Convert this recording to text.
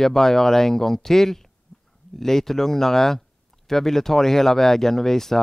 Jag bara göra det en gång till. Lite lugnare. För jag ville ta det hela vägen och visa.